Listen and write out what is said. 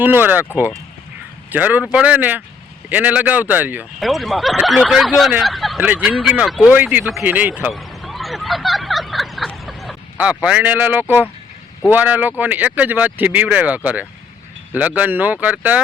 ચૂનો રાખો, જરૂર પડે ને એને લગાવતા રહ્યો. એટલું કરશો ને એટલે જિંદગીમાં કોઈ દી દુઃખી નહીં થાવ. આ પરણેલા લોકો કુંવારા લોકોને એક જ વાતથી બીવરાવ્યા કરે, લગ્ન ન કરતા.